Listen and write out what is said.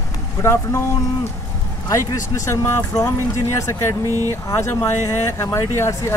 Good afternoon, I Krishna Sharma from Engineers Academy. आज हम आए हैं MIDRC।